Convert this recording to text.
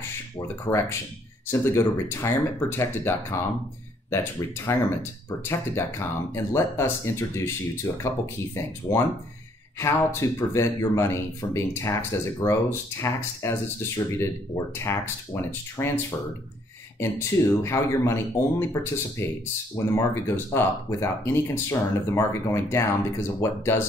Or the correction. Simply go to retirementprotected.com. That's retirementprotected.com, and let us introduce you to a couple key things. One, how to prevent your money from being taxed as it grows, taxed as it's distributed, or taxed when it's transferred. And two, how your money only participates when the market goes up without any concern of the market going down because of what does